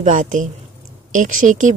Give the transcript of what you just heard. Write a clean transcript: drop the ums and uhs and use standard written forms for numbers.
बातें। एक शेकी।